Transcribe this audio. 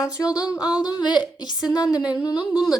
Trendyol'dan aldım ve ikisinden de memnunum. Bunu da